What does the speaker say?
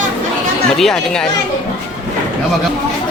Meriah dengan.